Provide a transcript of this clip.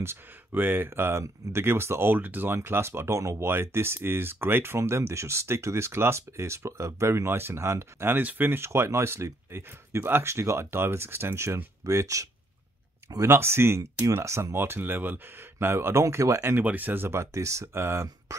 Where they give us the older design clasp. I don't know why. This is great from them. They should stick to this clasp. It's very nice in hand and it's finished quite nicely. You've actually got a diver's extension, which we're not seeing even at San Martin level. Now, I don't care what anybody says about this.